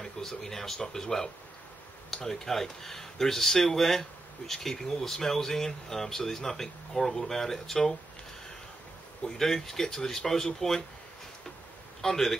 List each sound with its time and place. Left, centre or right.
0.0 s speech: centre
9.4 s speech: centre
12.0 s speech: centre